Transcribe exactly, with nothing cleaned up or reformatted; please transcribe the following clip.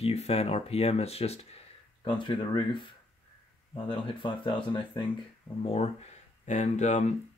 U fan R P M has just gone through the roof. Uh, that'll hit five thousand, I think, or more. And um,